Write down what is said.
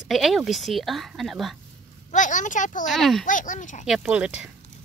Ay, ayaw gisi ah. Ana ba? Wait, let me try pull it up. Wait, let me try. Yeah, pull it.